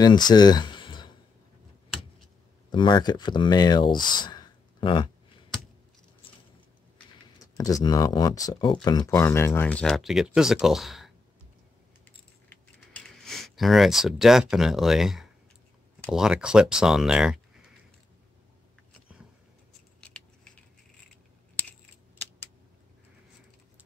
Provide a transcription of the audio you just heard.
Into the market for the males. Huh. That does not want to open for me. I'm going to have to get physical. Alright, so definitely a lot of clips on there.